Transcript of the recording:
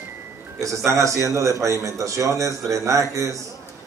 Que se están haciendo de pavimentaciones, drenajes.